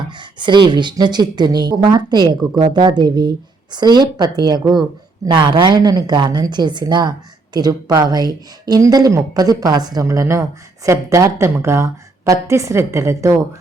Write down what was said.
శ్రీ విష్ణు చిత్తుని కుమార్తెయగు గోదాదేవి శ్రీయప్పతియగు నారాయణుని గానం చేసిన తిరుప్పావై ఇందలి 30 పాసురములను శబ్దార్థముగా భక్తి శ్రద్ధలతో